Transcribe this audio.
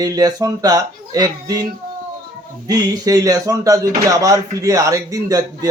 এই লেসনটা একদিন দিই, সেই লেসনটা যদি আবার ফিরে আরেকদিন।